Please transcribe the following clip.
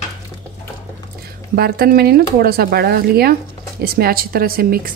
बर्तन मैंने ना थोड़ा सा बड़ा लिया, इसमें अच्छी तरह से मिक्स।